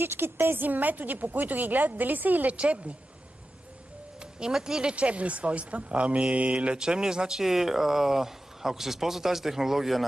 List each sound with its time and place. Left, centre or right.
0.6 s a woman's voice: right
2.5 s speech: right
4.2 s music: right
4.6 s speech: right
4.9 s speech: right
6.7 s speech: right; by 9.9 s centre